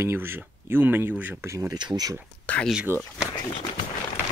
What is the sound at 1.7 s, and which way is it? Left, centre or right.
Speech, right.